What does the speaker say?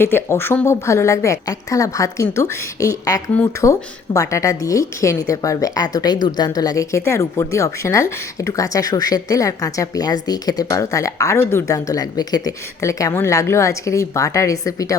খেতে অসম্ভব ভালো লাগবে। এক থালা ভাত কিন্তু এই এক মুঠো বাটাটা দিয়েই খেয়ে নিতে পারবে, এতটাই দুর্দান্ত লাগে খেতে। আর উপর দিয়ে অপশনাল একটু কাঁচা সর্ষের তেল আর কাঁচা পেঁয়াজ দিয়ে খেতে পারো, তাহলে আরও দুর্দান্ত লাগবে খেতে। তাহলে কেমন লাগলো আজকের এই বাটা রেসিপিটা?